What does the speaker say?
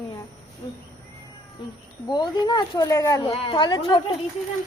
বৌদি না চলে গেল, তাহলে ছোট ডিসিশন।